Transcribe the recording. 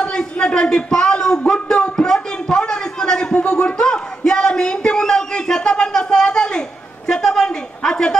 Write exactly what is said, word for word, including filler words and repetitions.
ఇస్తున్నటువంటి పాలు, గుడ్డు, ప్రోటీన్ పౌడర్ ఇస్తున్నది పువ్వు గుర్తు. ఇవాళ మీ ఇంటి ముందరికి చెత్త బండి వస్తుందా తల్లి? చెత్త బండి, ఆ చెత్త.